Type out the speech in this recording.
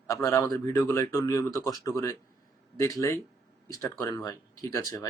আপনারা আমাদের ভিডিওগুলো একটু নিয়মিত কষ্ট করে দেখলেই স্টার্ট করেন ভাই, ঠিক আছে ভাই।